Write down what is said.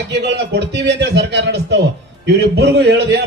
ಭಾಗ್ಯಗಳನ್ನ ಕೊಡ್ತೀವಿ ಅಂತ ಸರ್ಕಾರ ನಡೆಸ್ತಾವ. ಇವರಿಬ್ಬರಿಗೂ ಹೇಳೋದು.